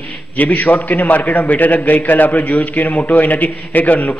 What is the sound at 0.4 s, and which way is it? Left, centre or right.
A man's voice, left.